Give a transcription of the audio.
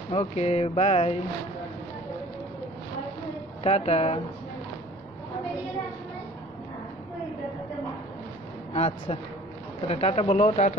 Okay, bye, tata. আচ্ছা, তাহলে tata বলো, টাটা।